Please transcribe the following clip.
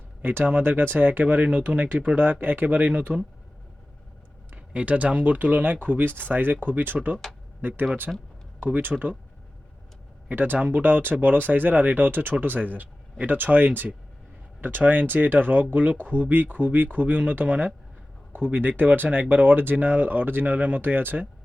এটা আমাদের কাছে একেবারেই নতুন একটি প্রোডাক্ট, একেবারেই নতুন। এটা জাম্বুর তুলনায় খুবই সাইজে খুবই ছোট, দেখতে পাচ্ছেন খুবই ছোট। এটা জাম্বুটা হচ্ছে বড় সাইজের আর এটা হচ্ছে ছোট সাইজের। এটা 6 ইঞ্চি, এটা 6 ইঞ্চি। এটা রকগুলো খুবই খুবই খুবই উন্নত মানের, খুবই দেখতে পাচ্ছেন একবার অরিজিনালের মতোই আছে।